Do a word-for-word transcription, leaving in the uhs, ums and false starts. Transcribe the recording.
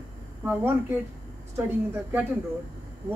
My one kid studying in the Gatton Road.